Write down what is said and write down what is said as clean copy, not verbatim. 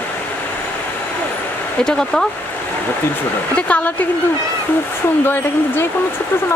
এটা কত? এটা 300 টাকা। এটা কালারটা কিন্তু খুব সুন্দর। এটা কিন্তু যে কোনো ছোট্ট সোনা।